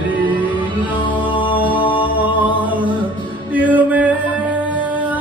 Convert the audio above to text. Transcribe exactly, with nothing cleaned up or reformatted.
の夢。